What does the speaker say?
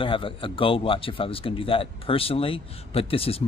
Have a gold watch if I was going to do that personally, but this is